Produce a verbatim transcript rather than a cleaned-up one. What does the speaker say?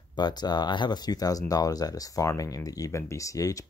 But uh, I have a few thousand dollars that is farming in the E B N B C H.